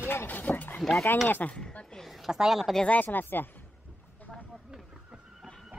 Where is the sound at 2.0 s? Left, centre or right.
Centre.